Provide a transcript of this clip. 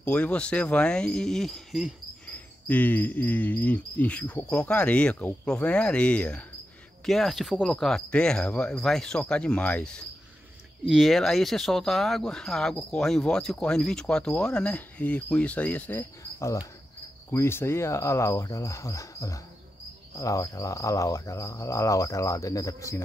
Depois você vai e coloca areia, o problema é areia. Porque se for colocar a terra, vai socar demais. E ela, aí você solta a água, a água corre em volta, fica correndo 24 horas, né? E com isso aí você, olha lá. Com isso aí, olha lá a horta, olha lá, olha lá, olha lá. Olha lá a horta, olha lá, olha lá a horta, olha lá, olha lá a horta lá dentro da piscina.